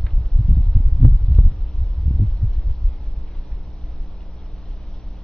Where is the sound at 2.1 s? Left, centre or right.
Centre.